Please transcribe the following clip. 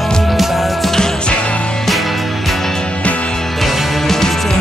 About you.